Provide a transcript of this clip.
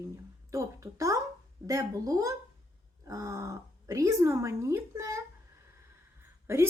Тобто там, де було різноманітне.